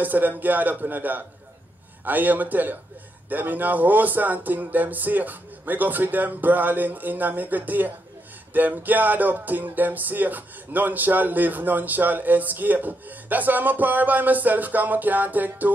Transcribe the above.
Say them guard up in the dark. I hear me tell you, them in a house and think them safe. Me go for them brawling in a me good day. Them guard up, think them safe. None shall live, none shall escape. That's why I'm a power by myself, 'cause I can't take two.